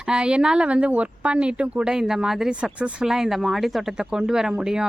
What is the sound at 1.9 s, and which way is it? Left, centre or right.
Speech, centre.